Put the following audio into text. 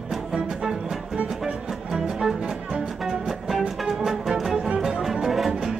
(no speech)